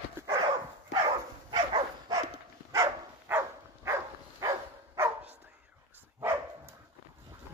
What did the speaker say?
Just stay here, obviously.